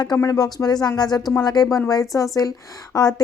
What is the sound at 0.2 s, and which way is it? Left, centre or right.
A woman's voice, left.